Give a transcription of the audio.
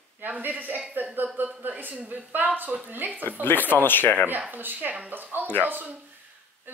Ja, maar dit is echt, dat is een bepaald soort licht. Het licht van een scherm. Ja, van een scherm. Dat is anders dan een